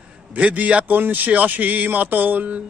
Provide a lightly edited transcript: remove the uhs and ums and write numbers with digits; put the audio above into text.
ভেদিয়া কোন সে অসীম অতল।